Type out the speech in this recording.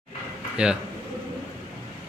Ya.